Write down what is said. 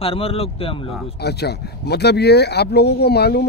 Farmer लोग थे हम लोग। अच्छा, मतलब ये आप लोगों को मालूम।